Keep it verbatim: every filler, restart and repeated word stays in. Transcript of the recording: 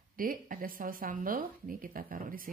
D, ada saus sambal, ini kita taruh di sini.